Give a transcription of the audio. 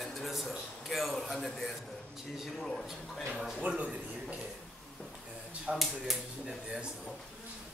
만들어서 개업을 한 데 대해서 진심으로 축하해요. 원로들이 이렇게 참석해 주신 데 대해서.